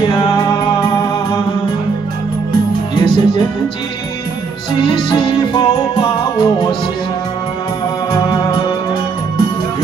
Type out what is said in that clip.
夜深人静，你是否把我想？